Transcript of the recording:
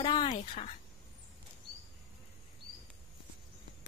ได้ค่ะ